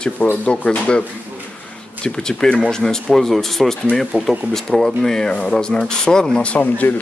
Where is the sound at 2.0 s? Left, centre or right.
Centre.